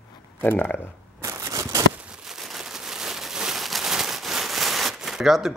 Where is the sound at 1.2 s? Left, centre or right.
Right.